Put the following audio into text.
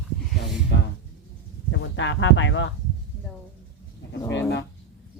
เจ้าบุญตา แต่บนตาพาไปบ่ โดย นะครับเป็นนะ.